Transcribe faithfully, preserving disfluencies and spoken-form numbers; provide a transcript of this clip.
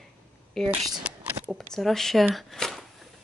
Eerst op het terrasje.